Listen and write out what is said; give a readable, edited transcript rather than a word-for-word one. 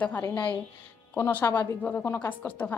পারি নাই, কোনো স্বাভাবিকভাবে কোনো কাজ করতে পারি।